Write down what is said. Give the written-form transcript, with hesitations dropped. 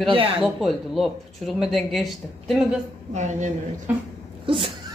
Biraz Yani. Lop oldu lop. Çürümeden geçti. Değil mi kız? Aynen öyle. Kız.